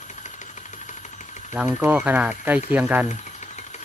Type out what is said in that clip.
รังก็ขนาดใกล้เคียงกัน